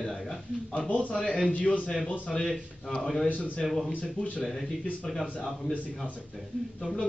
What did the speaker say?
जाएगा। और बहुत सारे एनजीओ है, बहुत सारे ऑर्गेनाइजेशन है, वो हमसे पूछ रहे हैं कि किस प्रकार से आप हमें सिखा सकते हैं। तो हम लोग।